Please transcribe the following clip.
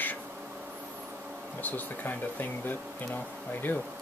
This is the kind of thing that, you know, I do.